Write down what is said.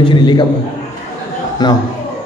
Chililica, pues. No.